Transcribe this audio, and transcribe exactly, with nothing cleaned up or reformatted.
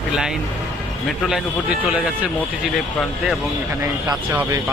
Line, metro line উপর দিয়ে চলে গেছে মতিঝিলের প্রান্তে এবং এখানে কাছে হবে।